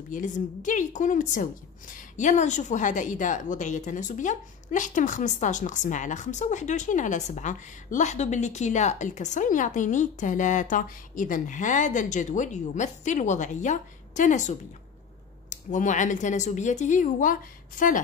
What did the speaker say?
لازم كاع يكونوا متساويين. يلا نشوفوا هذا إذا وضعية تناسبيه. نحكم 15 نقسمها على 5، 21 على 7. لاحظوا باللي كلا الكسرين يعطيني 3. إذا هذا الجدول يمثل وضعية تناسبيه ومعامل تناسبيته هو 3.